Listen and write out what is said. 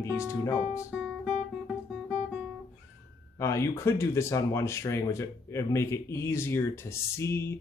These two notes. You could do this on one string, which would make it easier to see.